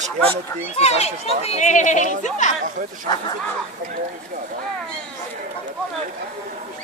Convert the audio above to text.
Er mit denen zusammen zur Sparkasse gefahren. Ach, heute schaffen sie die, die kommen morgen wieder.